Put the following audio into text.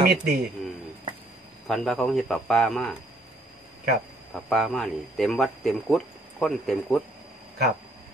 มิตดี ฝันว่าเขาเฮ็ดผ้าป่ามา ครับ ผ้าป่ามานี่ เต็มวัดเต็มกุฏิ คนเต็มกุฏิ ครับ